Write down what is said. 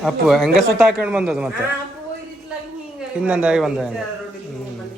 ಅಪ್ಪು ಹೆಂಗೆ ಸುತ್ತ ಹಾಕೊಂಡು ಬಂದದ್ದು ಮತ್ತೆ? ಹಿಂದಂದಾಗಿ ಬಂದ ಹೆಂಗೆ.